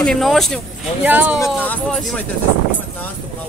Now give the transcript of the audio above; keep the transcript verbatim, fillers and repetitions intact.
Snimim nošnju. Jao, Bože. Snimajte se snimat nastup.